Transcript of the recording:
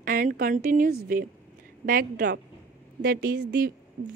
and continuous way. Backdrop, that is, the